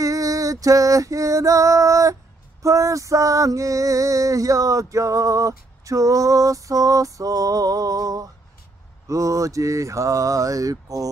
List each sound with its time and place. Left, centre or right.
0.0 s female singing: right
2.6 s music: right
9.0 s music: right